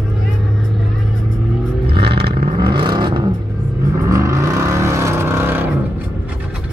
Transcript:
(no speech)